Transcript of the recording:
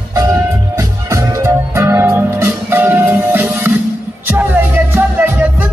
चले चले।